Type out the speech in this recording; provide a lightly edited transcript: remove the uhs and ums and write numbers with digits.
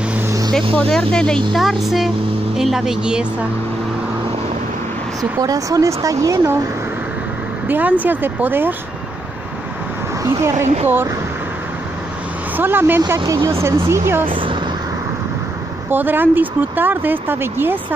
De poder deleitarse en la belleza. Su corazón está lleno de ansias de poder y de rencor. Solamente aquellos sencillos podrán disfrutar de esta belleza.